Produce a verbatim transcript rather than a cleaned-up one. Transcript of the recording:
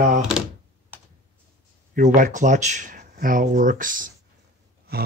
Uh, your wet clutch, how it works.